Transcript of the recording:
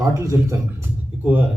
షార్ట్లు చెప్తాను ఎక్కువ.